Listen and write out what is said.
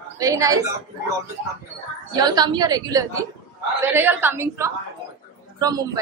Very nice. We always come here. You all come here regularly. Where are you all coming from? From Mumbai.